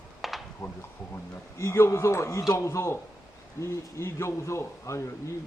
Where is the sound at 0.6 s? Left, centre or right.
Left.